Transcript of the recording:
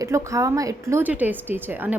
એટલો ખાવામાં એટલો જ ટેસ્ટી છે અને.